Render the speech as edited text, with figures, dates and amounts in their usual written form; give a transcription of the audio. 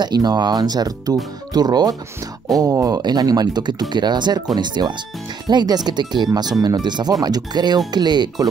Y no va a avanzar tu robot o el animalito que tú quieras hacer con este vaso. La idea es que te quede más o menos de esta forma. Yo creo que le